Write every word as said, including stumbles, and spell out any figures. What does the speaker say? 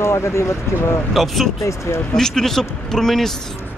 Налага да има такива Абсурд. Действия от вас? Нищо не се промени.